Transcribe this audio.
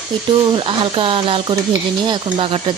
একটু হালকা লাল করে ভেজে নিয়ে এখন বাগারটা।